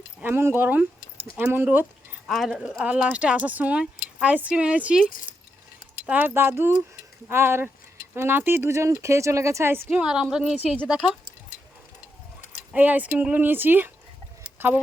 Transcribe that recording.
এমন গরম, এমন রোদ। আর লাস্টে আসার সময় আইসক্রিম এনেছি। তার দাদু আর নাতি দুজন খেয়ে চলে গেছে আইসক্রিম, আর আমরা নিয়েছি এই যে দেখা, এই আইসক্রিমগুলো নিয়েছি, খাবো।